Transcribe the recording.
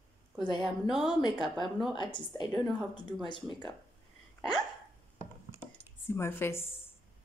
Because I am no makeup, I'm no artist. I don't know how to do much makeup. Huh? See my face.